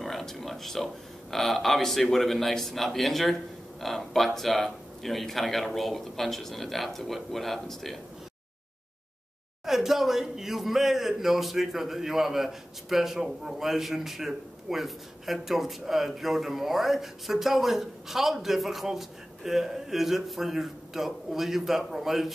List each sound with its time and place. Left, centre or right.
0.0 s a sound: centre
1.3 s speech: centre
9.7 s speech: centre